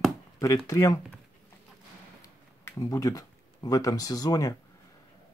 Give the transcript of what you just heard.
Претрен будет в этом сезоне.